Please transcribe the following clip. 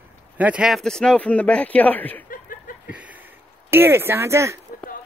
That's half the snow from the backyard. Get it, Sansa.